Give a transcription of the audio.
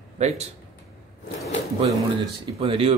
Right, இப்போ இது முடிஞ்சிருச்சு. இப்போ இந்த டிஒய்.